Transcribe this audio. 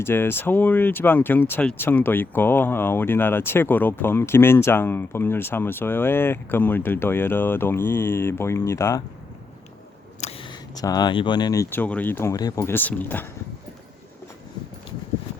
이제 서울지방경찰청도 있고 우리나라 최고 로펌 김앤장 법률사무소의 건물들도 여러 동이 보입니다. 자, 이번에는 이쪽으로 이동을 해 보겠습니다.